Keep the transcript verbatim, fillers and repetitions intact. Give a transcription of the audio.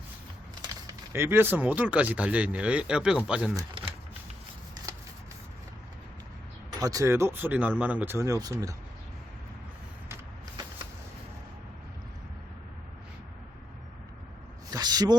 ABS 모듈까지 달려있네요. 에어백은 빠졌네. 하체에도 소리 날 만한 거 전혀 없습니다. 자, 십오.